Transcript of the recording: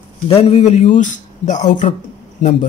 Then we will use the outer number.